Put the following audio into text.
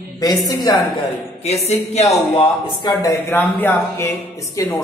Basic जानकारी कैसे क्या हुआ, इसका डायग्राम भी आपके इसके नोट।